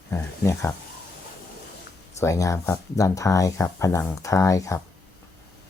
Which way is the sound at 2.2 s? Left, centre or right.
Left.